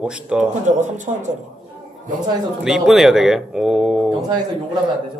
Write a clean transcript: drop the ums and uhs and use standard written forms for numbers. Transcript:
멋있다. 토큰 저거 3,000원짜리. 영상에서 근데 이쁘네요, 되게. 오. 영상에서 욕을 하면 안 되죠.